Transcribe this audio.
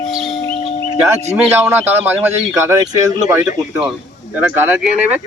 যারা জিমে যাও না তারা মাঝে মাঝে এই গার্ডার এক্সারসাইজগুলো বাড়িতে করতে পারো। যারা গার্ডার কিনে নেবে।